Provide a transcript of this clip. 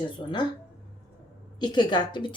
Ona. İki katlı bir.